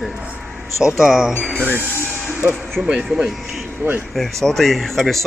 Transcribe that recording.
Solta. Pera aí. Oh, filma aí, filma aí. Filma aí. É, solta aí, cabeção.